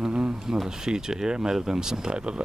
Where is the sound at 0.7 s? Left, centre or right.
Right.